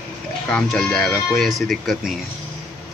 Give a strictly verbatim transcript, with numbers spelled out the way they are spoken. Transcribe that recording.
काम चल जाएगा, कोई ऐसी दिक्कत नहीं है।